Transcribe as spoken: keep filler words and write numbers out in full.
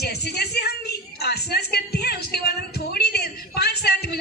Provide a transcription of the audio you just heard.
जैसे जैसे हम आसनास करते हैं, उसके बाद हम थोड़ी देर पाँच सात मिनट।